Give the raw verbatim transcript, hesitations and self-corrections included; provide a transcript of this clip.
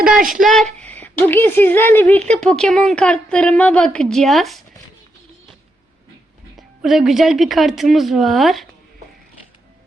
Arkadaşlar, bugün sizlerle birlikte Pokemon kartlarıma bakacağız. Burada güzel bir kartımız var.